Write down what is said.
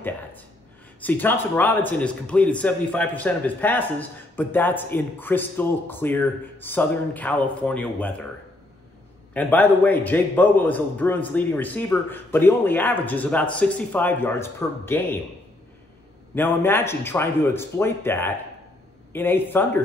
That. See, Thompson Robinson has completed 75% of his passes, but that's in crystal clear Southern California weather. And by the way, Jake Bobo is the Bruins' leading receiver, but he only averages about 65 yards per game. Now imagine trying to exploit that in a